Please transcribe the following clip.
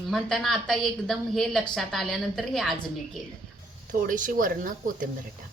म्हणताना आता एकदम हे लक्षात आल्यानंतर हे आज मी केलं. थोडीशी वरण कोथिंबीर टाक.